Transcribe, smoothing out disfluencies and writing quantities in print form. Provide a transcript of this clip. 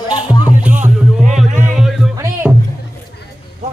ஐயோ, ஐயோ, ஐயோ. மணி.